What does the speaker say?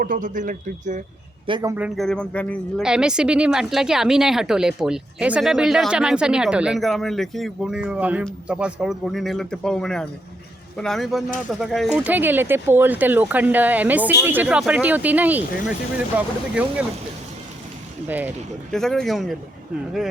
होत होते इलेक्ट्रिकचे, ते कंप्लेंट केली. मग त्यांनी MSCBनी म्हटलं की आम्ही नाही हटवले पोल, हे सगळं बिल्डरच्या माणसांनी हटवले. कंप्लेंट करा म्हणे लेखी, कोणी आम्ही तपास काढू, कोणी नेलं ते पाहू म्हणे आम्ही. पण आम्ही पण ना तसं काही. कुठे गेले ते पोल, ते लोखंड? MSCBची प्रॉपर्टी होती नाही? MSCB property ते घेऊन गेले ते. Very good. ते सगळे घेऊन गेले म्हणजे.